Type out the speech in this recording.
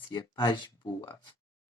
Paź buław.